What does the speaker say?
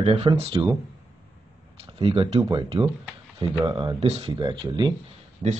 Reference to figure 2.2, this figure actually, this